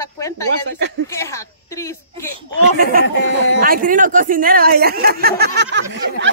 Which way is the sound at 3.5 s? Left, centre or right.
Right.